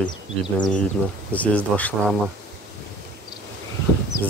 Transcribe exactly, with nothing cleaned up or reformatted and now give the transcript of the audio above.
Видно, не видно. Здесь два шрама.